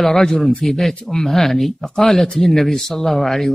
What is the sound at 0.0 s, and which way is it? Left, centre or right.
Speech, centre.